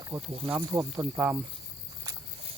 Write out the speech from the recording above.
พอถูกน้ำท่วมต้นปาล์ม